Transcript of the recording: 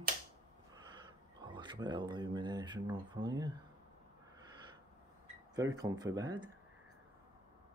A little bit of illumination on for you. Very comfy bed.